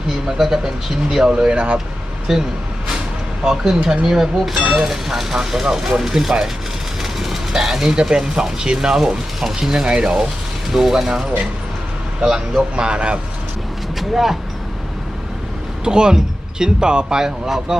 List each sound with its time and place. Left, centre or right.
0.3 s speech: centre
1.5 s speech: right
2.3 s speech: centre
7.0 s train: centre
8.1 s speech: centre
12.7 s speech: right
14.0 s speech: centre
15.8 s speech: right